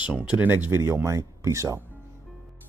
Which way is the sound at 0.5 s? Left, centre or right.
Right.